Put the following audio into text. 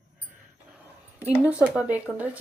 ಇನ್ನೂ ಸ್ವಲ್ಪ ಬೇಕು ಅಂದರೆ.